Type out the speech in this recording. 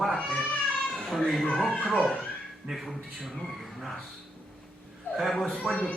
Коли його кров не функціонує в нас. Хай Господь.